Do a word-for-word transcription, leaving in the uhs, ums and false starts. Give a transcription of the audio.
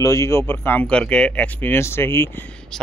के ऊपर काम करके एक्सपीरियंस से ही।